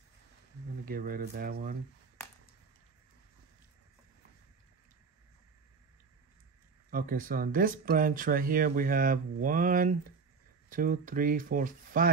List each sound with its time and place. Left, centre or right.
0.8 s speech: right
6.9 s speech: right